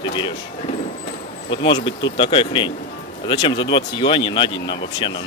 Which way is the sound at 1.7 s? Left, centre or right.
Left.